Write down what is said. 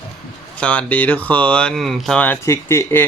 สวัสดีทุกคน สมาชิก GA.